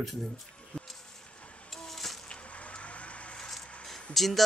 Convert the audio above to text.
Jinda.